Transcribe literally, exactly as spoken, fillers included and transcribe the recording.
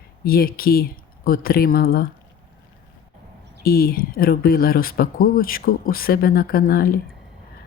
які отримала і робила розпаковочку у себе на каналі.